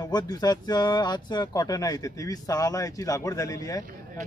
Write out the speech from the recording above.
90 दिवसाचं आज कॉटन आहे इथे. 23/6ला याची लागवड झालेली आहे.